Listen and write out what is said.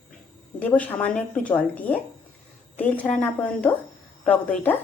দেবো সামান্য একটু জল দিয়ে তেল ছাড়া না পর্যন্ত টক দইটা।